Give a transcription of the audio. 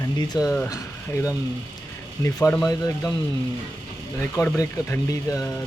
थंडीचं एकदम निफाडमध्ये तर एकदम रेकॉर्ड ब्रेक थंडी.